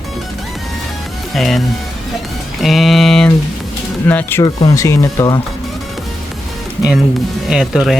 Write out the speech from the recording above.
Ayan. And not sure kung sino to. And eto rin.